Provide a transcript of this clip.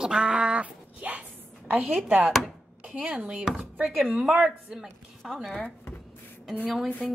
Yes. I hate that. The can leaves freaking marks in my counter. And the only thing